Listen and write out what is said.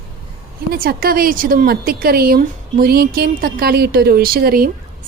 ഇന്ന് ചക്ക വേവിച്ചതും മത്തിക്കറിയും മുരിങ്ങയ്ക്കയും തക്കാളി ഇട്ടൊരു ഒഴിച്ചുകറിയും.